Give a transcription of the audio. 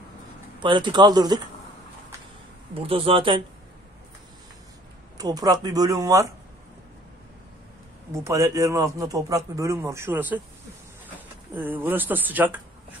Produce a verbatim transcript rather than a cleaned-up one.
Paleti kaldırdık. Burada zaten toprak bir bölüm var. Bu paletlerin altında toprak bir bölüm var. Şurası. Ee, burası da sıcak.